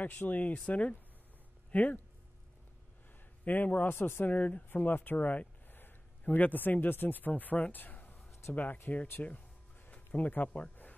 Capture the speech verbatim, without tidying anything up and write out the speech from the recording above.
Actually centered here, and we're also centered from left to right. And we got the same distance from front to back here too, from the coupler.